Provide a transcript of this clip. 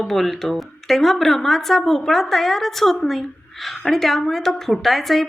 बोलतो, तेव्हा भ्रमाचा भोपळा तयारच होत नाही आणि त्यामुळे तो फुटायचाही.